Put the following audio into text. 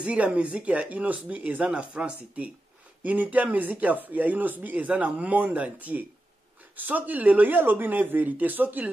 Ya musique ya Innoss'B eza na France te. Unité ya musique ya Innoss'B eza na monde entier. Soki lelo ye alobi na ye vérité, soki.